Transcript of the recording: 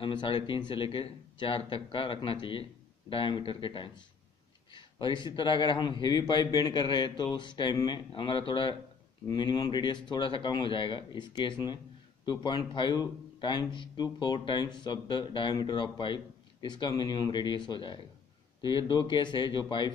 हमें 3.5 से लेके 4 तक का रखना चाहिए डायमीटर के टाइम्स। और इसी तरह अगर हम heavy pipe bend कर रहे हैं तो उस टाइम में हमारा थोड़ा मिनिमम रेडियस थोड़ा सा कम हो जाएगा। इस केस में 2.5 times to 4 times of the diameter of pipe इसका मिनिमम रेडियस हो जाएगा। तो ये दो केस है जो पाइप।